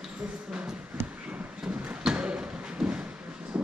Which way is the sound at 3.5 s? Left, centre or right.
Right.